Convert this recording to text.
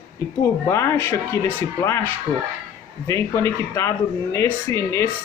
E por baixo aqui desse plástico vem conectado nesse